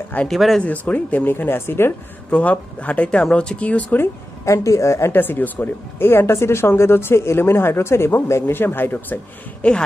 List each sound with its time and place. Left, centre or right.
0.3 s speech: centre
0.6 s speech: centre
2.3 s speech: centre
4.0 s speech: left
5.1 s speech: left
9.6 s speech: centre